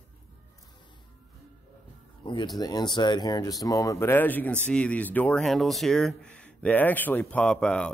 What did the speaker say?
We'll get to the inside here in just a moment, but as you can see, these door handles here, they actually pop out.